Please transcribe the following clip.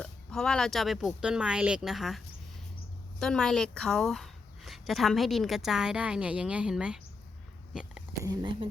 เพราะว่าเราจะไปปลูกต้นไม้เล็กนะคะ ต้นไม้เล็กเขา จะทำให้ดินกระจายได้เนี่ย อย่างเงี้ยเห็นไหม เนี่ยเห็นไหมมัน